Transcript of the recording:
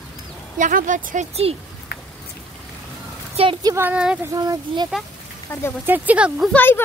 यहाँ पर चर्ची बनाने का समझ लेता। और देखो चर्ची का गुफा ही।